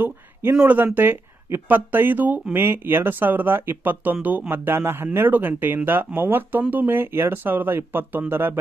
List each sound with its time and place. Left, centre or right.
0.7 s speech: right